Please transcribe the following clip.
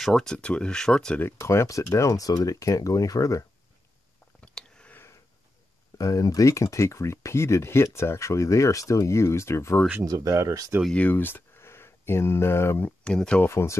Shorts it to it, shorts it, it clamps it down so that it can't go any further. And they can take repeated hits, actually. They are still used, or versions of that are still used in the telephone.